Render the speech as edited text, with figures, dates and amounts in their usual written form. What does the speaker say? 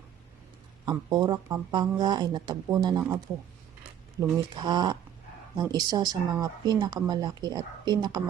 Ang Porac, Pampanga ay natabunan ng abo, lumikha ng isa sa mga pinakamalaki at.